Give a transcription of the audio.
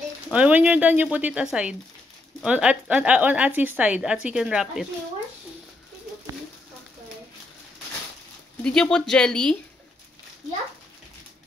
Oh, when you're done, you put it aside. On Atsi's side, Atsi can wrap it. Actually, where's she? Did you put jelly? Yep.